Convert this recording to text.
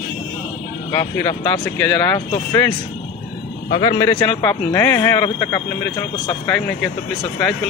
काफ़ी रफ्तार से किया जा रहा है। तो फ्रेंड्स, अगर मेरे चैनल पर आप नए हैं और अभी तक आपने मेरे चैनल को सब्सक्राइब नहीं किया तो प्लीज़ सब्सक्राइब कर।